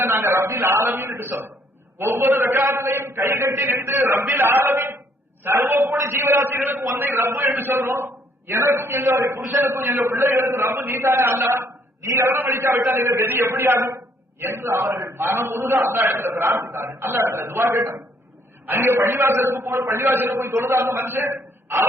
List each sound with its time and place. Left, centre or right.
0.0 s a man's voice: right
14.8 s a man's voice: right
15.1 s a man's voice: right
18.6 s a man's voice: right